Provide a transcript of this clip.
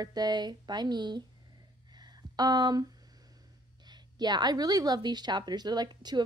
Birthday by me. Yeah, I really love these chapters. They're like two of